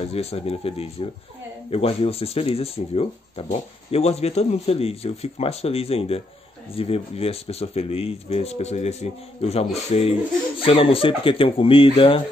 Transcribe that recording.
Ver essas meninas felizes, viu? É. Eu gosto de ver vocês felizes assim, viu? Tá bom? E eu gosto de ver todo mundo feliz. Eu fico mais feliz ainda de ver as pessoas felizes, de ver as pessoas dizer assim, eu já almocei. Se eu não almocei porque tenho comida.